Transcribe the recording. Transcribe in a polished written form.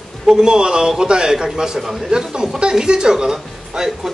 僕もう答え書きましたからね。じゃあちょっともう答え見せちゃおうかな。はい、こ